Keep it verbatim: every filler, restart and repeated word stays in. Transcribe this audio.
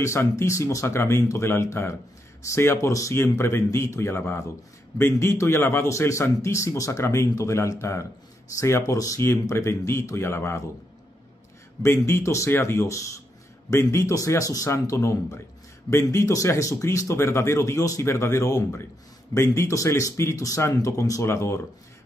El Santísimo Sacramento del altar, sea por siempre bendito y alabado. Bendito y alabado sea el Santísimo Sacramento del altar, sea por siempre bendito y alabado. Bendito sea Dios, bendito sea su santo nombre. Bendito sea Jesucristo, verdadero Dios y verdadero hombre. Bendito sea el Espíritu Santo Consolador.